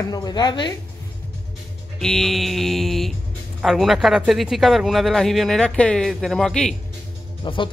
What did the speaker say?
Novedades y algunas características de algunas de las ibioneras que tenemos aquí. Nosotros.